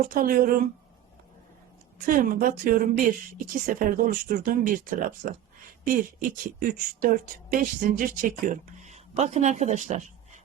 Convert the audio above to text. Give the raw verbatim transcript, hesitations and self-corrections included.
Ortalıyorum. Tığımı batıyorum. bir, iki seferde oluşturduğum bir trabzan. bir, iki, üç, dört, beş zincir çekiyorum. Bakın arkadaşlar.